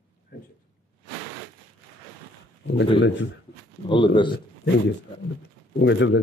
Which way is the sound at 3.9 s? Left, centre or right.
Centre.